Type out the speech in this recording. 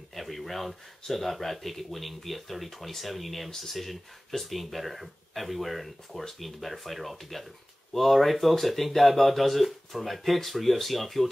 Every round. So I got Brad Pickett winning via 30-27 unanimous decision, just being better everywhere and, of course, being the better fighter altogether. Well, all right, folks, I think that about does it for my picks for UFC on Fuel.